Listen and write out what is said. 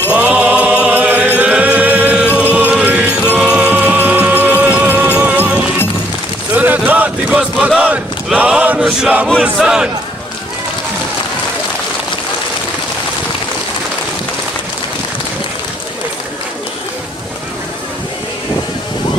Sănătate, gospodari, la anul și la mulți ani!